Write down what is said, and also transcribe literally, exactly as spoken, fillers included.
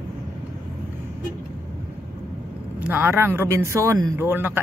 Naarang Robinson, dool na ka.